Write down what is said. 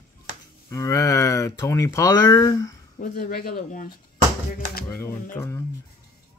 All right, Tony Pollard. With the regular one. The regular one. Regular one.